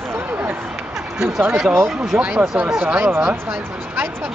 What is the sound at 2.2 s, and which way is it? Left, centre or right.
Speech, right.